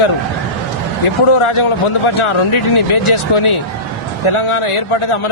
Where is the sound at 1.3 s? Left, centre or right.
Left.